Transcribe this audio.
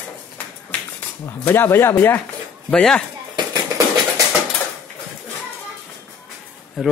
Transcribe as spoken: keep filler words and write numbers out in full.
बजा बजा बजा बजा।